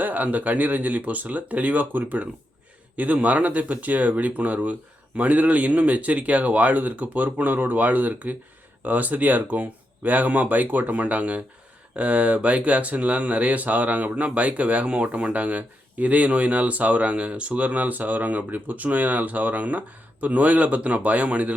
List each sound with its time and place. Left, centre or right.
0.0 s speech: right